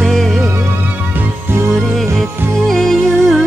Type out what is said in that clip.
揺れて。